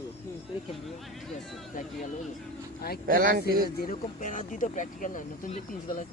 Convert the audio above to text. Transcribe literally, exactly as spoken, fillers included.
পরীক্ষা দিব, ঠিক আছে, প্র্যাকটিক্যাল। পেলান্টি। যেরকম প্যারা দিত প্র্যাকটিক্যাল, নতুন যে প্রিন্সিপাল।